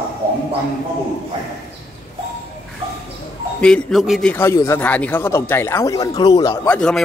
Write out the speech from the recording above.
ของบรรพบุรุษไทย มีลูกพี่ที่เขาอยู่สถานีเขาก็ตกใจแหละเอ้าวันนี้วันครูเหรอว่าทำไม